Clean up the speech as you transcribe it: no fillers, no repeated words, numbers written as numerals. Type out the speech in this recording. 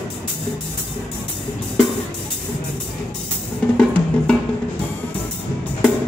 (no speech)